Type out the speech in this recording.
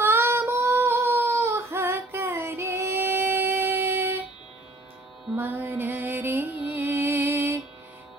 मोह करे मन रे।